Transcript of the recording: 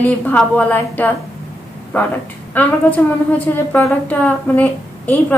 ভাবওয়ালা একটা প্রোডাক্ট। আমার কাছে মনে হয়েছে যে প্রোডাক্টটা মানে এই